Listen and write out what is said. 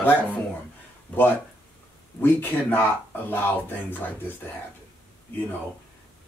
Platform. But we cannot allow things like this to happen. You know,